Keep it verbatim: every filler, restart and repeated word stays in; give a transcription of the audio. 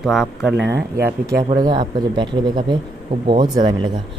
तो आप कर लेना। यहाँ पे क्या पड़ेगा, आपका जो बैटरी बैकअप है वो बहुत ज़्यादा मिलेगा।